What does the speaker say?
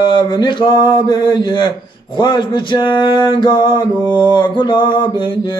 niqabê xweş bi çengal û gulabê.